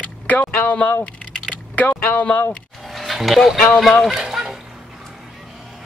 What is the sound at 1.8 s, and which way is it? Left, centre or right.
Speech, left.